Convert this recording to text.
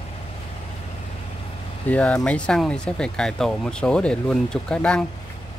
Thì máy xăng thì sẽ phải cải tổ một số để luồn trục các đăng.